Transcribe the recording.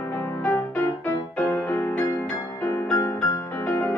(no speech)